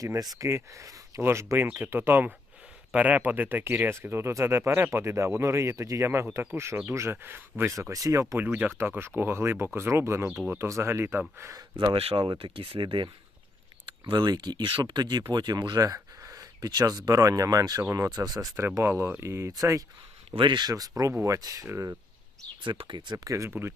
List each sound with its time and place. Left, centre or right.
0.0 s speech: right
1.6 s speech: right
7.7 s speech: right
8.4 s speech: right
11.8 s speech: right
14.0 s speech: right
15.8 s a sound: right
17.1 s speech: right
18.8 s speech: right
20.4 s speech: right
22.6 s speech: right
23.1 s speech: right
23.5 s speech: right